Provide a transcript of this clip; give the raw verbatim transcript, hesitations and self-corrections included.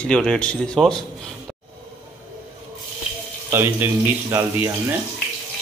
Chilli और red chilli sauce. तब इसमें मिर्च डाल दिया हमने।